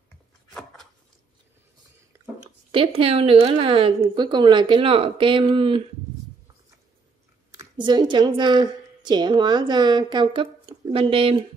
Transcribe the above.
Tiếp theo nữa là cuối cùng là cái lọ kem dưỡng trắng da, trẻ hóa da cao cấp ban đêm.